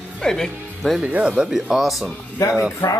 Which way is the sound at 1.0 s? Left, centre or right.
Right.